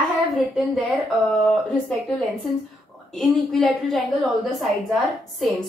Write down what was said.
I have written their respective lengths. Since in equilateral triangle all the sides are same.